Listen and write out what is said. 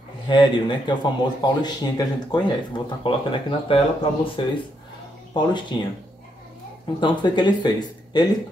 Rério, né, que é o famoso Paulistinha que a gente conhece. Vou estar colocando aqui na tela para vocês, Paulistinha. Então, o que foi que ele fez? Ele